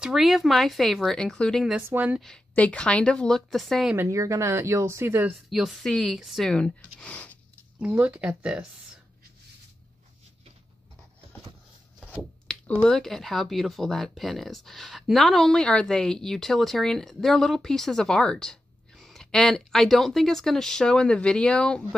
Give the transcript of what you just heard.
Three of my favorite, including this one, they kind of look the same, and you'll see this, you'll see soon. Look at this. Look at how beautiful that pen is. Not only are they utilitarian, they're little pieces of art. And I don't think it's going to show in the video,